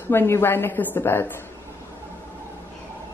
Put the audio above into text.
When you wear knickers to bed.